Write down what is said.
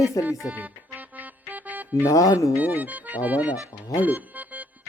ಸಲ್ಲಿಸಬೇಕು. ನಾನು ಅವನ ಆಳು.